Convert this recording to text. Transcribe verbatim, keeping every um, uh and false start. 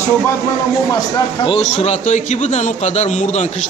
Суҳбат мана мо маслиҳат. О, суратҳое ки будан, он қадар мурдан.